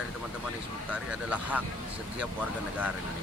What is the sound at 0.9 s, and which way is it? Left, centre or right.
Speech, centre.